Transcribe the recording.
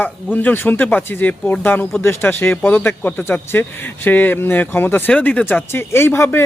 গুঞ্জন শুনতে পাচ্ছি যে প্রধান উপদেষ্টা সে পদত্যাগ করতে চাচ্ছে, সে ক্ষমতা ছেড়ে দিতে চাচ্ছে। এইভাবে।